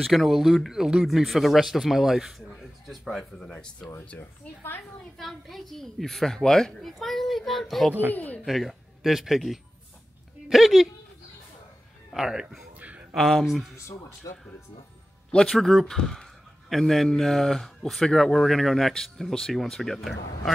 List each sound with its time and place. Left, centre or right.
0.0 s speech: centre
3.3 s a man's voice: centre
4.2 s a woman's voice: left
5.1 s speech: centre
8.1 s speech: left
8.5 s speech: centre
12.1 s speech: centre
12.7 s a sound: right
13.1 s speech: centre
13.7 s speech: left
15.3 s a man's voice: centre